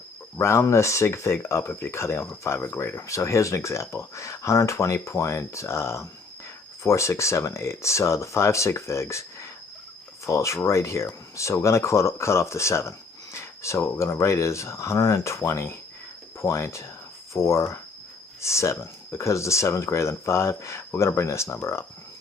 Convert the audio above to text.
Round the sig fig up if you're cutting off a 5 or greater. So here's an example, 120.4678. So the 5 sig figs falls right here. So we're going to cut off the 7. So what we're going to write is 120.47. Because the 7 is greater than 5, we're going to bring this number up.